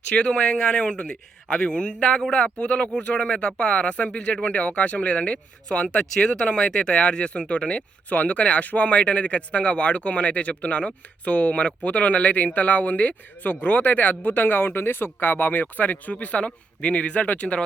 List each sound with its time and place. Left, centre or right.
0.1 s speech: left
8.1 s speech: left